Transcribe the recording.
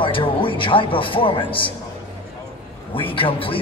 To reach high performance. We complete.